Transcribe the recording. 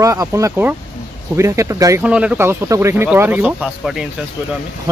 আপোনালোকৰ সুবিধাৰ ক্ষেত্ৰত গাড়ীখন ল'লেতো কাগজ পত্ৰ গোটেইখিনি কৰা থাকিব। First party insurance কৰি দিওঁ আমি।